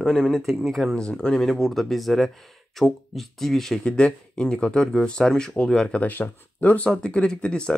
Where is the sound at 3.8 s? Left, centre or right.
Centre.